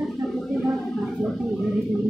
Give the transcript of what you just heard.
したことが発表と言われてい。